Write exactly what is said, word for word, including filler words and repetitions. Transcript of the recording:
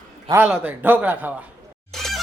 હાલો તઈ ઢોકળા ખાવા.